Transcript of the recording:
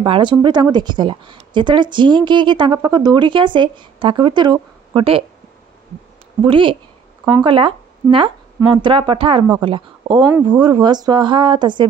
ବାଳ ଝୁମ୍ପୁରି ତାଙ୍କୁ ଦେଖିଦେଲା। ଯେତେବେଳେ ଚିହିଁକି ହେଇକି ତାଙ୍କ ପାଖକୁ ଦୌଡ଼ିକି ଆସେ, ତାଙ୍କ ଭିତରୁ ଗୋଟେ ବୁଢ଼ୀ କ'ଣ କଲା ନା ମନ୍ତ୍ର ପାଠ ଆରମ୍ଭ କଲା। ଓଁ ଭୂର୍ଭୁବ ସ୍ୱଃ ତସ୍ୟ।